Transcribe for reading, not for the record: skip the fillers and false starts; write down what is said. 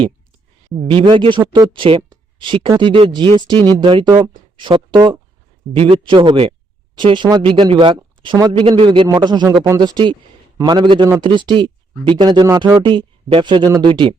বিভাগীয় সত্ত্ব হচ্ছে শিক্ষার্থীদের জিএসটি নির্ধারিত সত্ত্ব বিবেচ্য হবে। হচ্ছে সমাজবিজ্ঞান বিভাগ। সমাজবিজ্ঞান বিভাগের মোট আসন সংখ্যা 50টি, মানবিকের জন্য 30টি, বিজ্ঞানের জন্য 18টি, ব্যবসার জন্য 2টি।